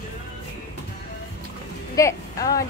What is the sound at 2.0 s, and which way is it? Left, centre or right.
Speech, centre.